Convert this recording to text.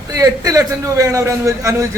8 ലക്ഷം രൂപയാണ് അവർ അനുവദിച്ചത്.